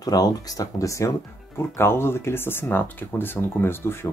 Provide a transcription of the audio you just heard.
Natural do que está acontecendo por causa daquele assassinato que aconteceu no começo do filme.